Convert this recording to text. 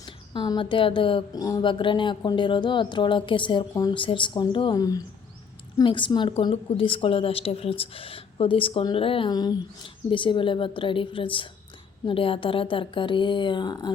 ಮತ್ತು ಅದು ಒಗ್ಗರಣೆ ಹಾಕ್ಕೊಂಡಿರೋದು ಅದರೊಳಕ್ಕೆ ಸೇರಿಸ್ಕೊಂಡು ಮಿಕ್ಸ್ ಮಾಡಿಕೊಂಡು ಕುದಿಸ್ಕೊಳ್ಳೋದು ಅಷ್ಟೇ ಫ್ರೆಂಡ್ಸ್. ಕುದಿಸ್ಕೊಂಡ್ರೆ bisi bele bath ready friends. ನೋಡಿ, ಆ ಥರ ತರಕಾರಿ.